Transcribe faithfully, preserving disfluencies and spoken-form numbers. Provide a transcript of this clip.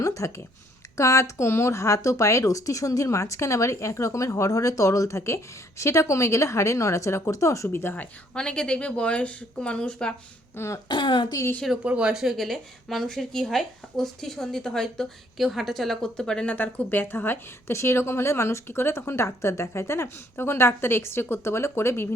থাকে। কাঁধ, কোমর, হাত ও পায়ের অস্থিসন্ধির মাঝখানে আবার এক রকমের হরহরে তরল থাকে, সেটা কমে গেলে হাড়ের নড়াচড়া করতে অসুবিধা হয়। অনেকে দেখবে বয়স্ক মানুষ বা তিরিশের ওপর বয়স হয়ে গেলে মানুষের কি হয়, অস্থিসন্ধিতে হয়তো কেউ হাঁটাচলা করতে পারে না, তার খুব ব্যথা হয়। তো সেই রকম হলে মানুষ কী করে তখন ডাক্তার দেখায়, তাই না? তখন doctor X ray করতে বলে, করে বিভিন্ন।